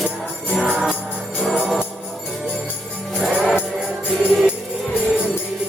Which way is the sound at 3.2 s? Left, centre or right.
Centre.